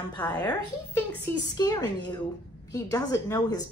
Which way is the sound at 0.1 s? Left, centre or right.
Centre.